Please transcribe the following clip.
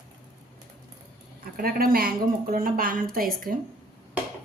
అక్కడక్కడ మ్యాంగో ముక్కలున్న బాగానే ఉంటుంది ఐస్ క్రీమ్.